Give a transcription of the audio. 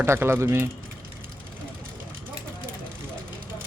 टाकला तुम्ही.